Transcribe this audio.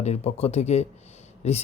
পক্ষ থেকে।